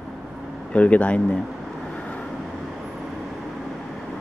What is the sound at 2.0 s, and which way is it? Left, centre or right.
Vehicle, centre.